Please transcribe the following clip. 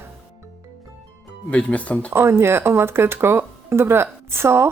Wyjdźmy stąd. O nie, o matkeczko. Dobra, co?